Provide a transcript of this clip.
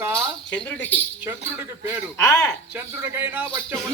చంద్రుడికి. చంద్రుడికి పేరు. ఆ. చంద్రుడికైనా వచ్చే.